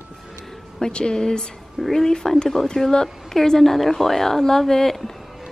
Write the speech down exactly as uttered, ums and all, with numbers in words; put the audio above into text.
which is really fun to go through. Look, here's another Hoya. Love it.